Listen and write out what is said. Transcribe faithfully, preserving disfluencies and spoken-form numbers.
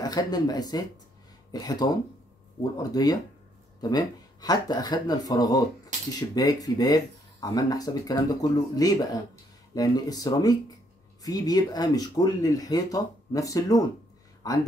اخدنا المقاسات الحيطان والارضيه، تمام، حتى اخدنا الفراغات، في شباك في باب، عملنا حساب الكلام ده كله. ليه بقى؟ لأن السيراميك فيه بيبقى مش كل الحيطة نفس اللون. عندك.